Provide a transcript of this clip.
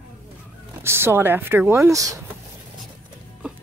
sought after ones.